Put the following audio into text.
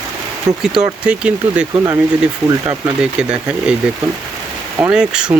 প্রকৃত অর্থেই কিন্তু দেখুন, আমি যদি ফুলটা আপনাদেরকে দেখাই, এই দেখুন অনেক সুন্দর।